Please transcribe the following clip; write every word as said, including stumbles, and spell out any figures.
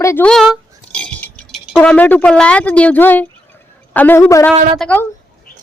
આપણે જુઓ, ટોમેટો પણ લાયા તો દેવ જોઈ. અમે શું બનાવવાના હતા કહું?